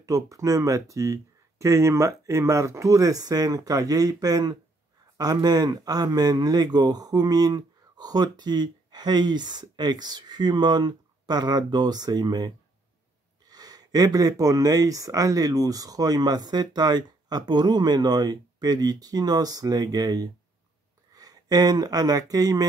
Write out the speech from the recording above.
Τῷ Πνεύματι, καὶ ἐμαρτύρησεν καὶ εἶπεν· Ἀμὴν ἀμὴν λέγω ὑμῖν ὅτι εἷς ἐξ ὑμῶν παραδώσει με. Ἔβλεπον εἷς ἀλλήλους οἱ μαθηταὶ ἀπορούμενοι περὶ τίνος λέγει. Ἣν ἀνακείμενον.